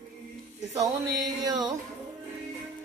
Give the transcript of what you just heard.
It's only you.